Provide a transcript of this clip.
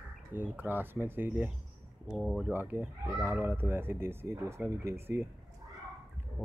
ये क्रॉस में इसीलिए वो जो आगे ये लाल वाला तो वैसे देसी है, दूसरा भी देसी है।